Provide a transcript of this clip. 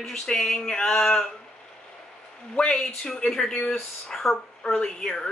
Interesting way to introduce her early years.